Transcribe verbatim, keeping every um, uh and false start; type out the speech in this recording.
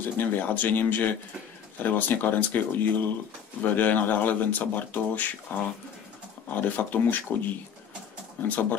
S jedním vyjádřením, že tady vlastně kladenský oddíl vede nadále Venca Bartoš a, a de facto mu škodí. Venca Bartoš.